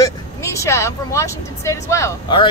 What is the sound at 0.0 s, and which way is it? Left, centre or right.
Speech, centre.